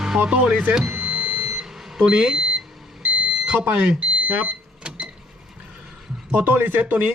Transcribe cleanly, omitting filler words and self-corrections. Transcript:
Auto reset ตัวนี้เข้าไปนะครับ auto reset ตัวนี้